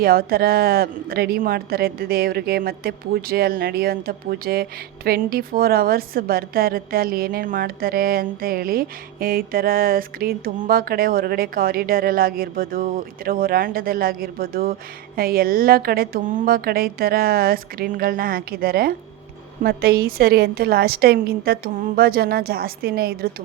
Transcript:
ಯಾವ ಥರ ರೆಡಿ ಮಾಡ್ತಾರೆ ದೇವ್ರಿಗೆ ಮತ್ತು ಪೂಜೆ, ಅಲ್ಲಿ ನಡೆಯುವಂಥ ಪೂಜೆ 24 ಅವರ್ಸ್ ಬರ್ತಾ ಇರುತ್ತೆ. ಅಲ್ಲಿ ಏನೇನು ಮಾಡ್ತಾರೆ ಅಂತ ಹೇಳಿ ಈ ಥರ ಸ್ಕ್ರೀನ್ ತುಂಬ ಕಡೆ ಹೊರಗಡೆ ಕಾರಿಡಾರಲ್ಲಾಗಿರ್ಬೋದು, ಈ ಥರ ವರಾಂಡದಲ್ಲಾಗಿರ್ಬೋದು, ಎಲ್ಲ ಕಡೆ ತುಂಬ ಕಡೆ ಈ ಥರ ಸ್ಕ್ರೀನ್ಗಳನ್ನ ಹಾಕಿದ್ದಾರೆ. ಮತ್ತು ಈ ಸರಿ ಅಂತೂ ಲಾಸ್ಟ್ ಟೈಮ್ಗಿಂತ ತುಂಬ ಜನ ಜಾಸ್ತಿನೇ ಇದ್ದರು.